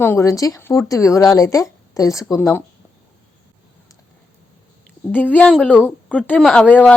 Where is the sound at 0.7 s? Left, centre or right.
Left.